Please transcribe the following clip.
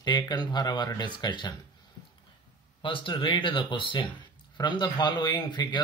Taken for our discussion. First, read the question. From the following figure,